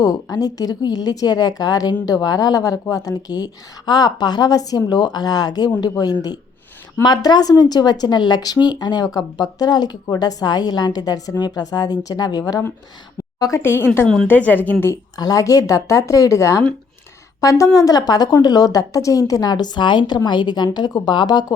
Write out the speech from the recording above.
అని తిరుగు ఇల్లు చేరాక 2 వారాల వరకు అతనికి ఆ పారవస్యంలో అలాగే ఉండిపోయింది. మద్రాసు నుంచి వచ్చిన లక్ష్మి అనే ఒక భక్తురాలికి కూడా సాయి ఇలాంటి దర్శనమే ప్రసాదించిన వివరం ఒకటి ఇంతకు ముందే జరిగింది. అలాగే దత్తాత్రేయుడిగా 1911లో దత్త జయంతి నాడు సాయంత్రం 5 గంటలకు బాబాకు.